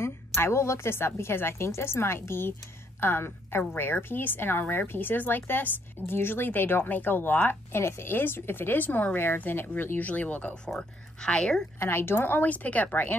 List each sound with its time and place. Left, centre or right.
0.0 s a woman's voice: left; by 11.6 s centre
11.8 s a woman's voice: left